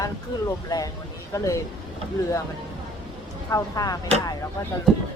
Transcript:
คลื่นลมแรงวันนี้ก็เลยเรือมัน เข้าท่าไม่ได้เราก็จะลง